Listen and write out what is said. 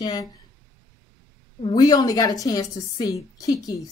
We only got a chance to see Kiki's.